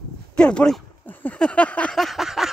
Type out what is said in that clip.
Get it, buddy.